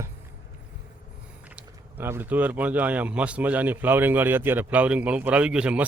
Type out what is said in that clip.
આપણી તુવેર પણ જો અહીંયા મસ્ત મજાની ફ્લાવરિંગ વાળી, અત્યારે ફ્લાવરિંગ પણ ઉપર આવી ગયું છે મસ્ત.